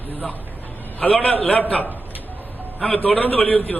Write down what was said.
இதுதான். அதோட லேப்டாப் நாங்கள் தொடர்ந்து வலியுறுத்தி.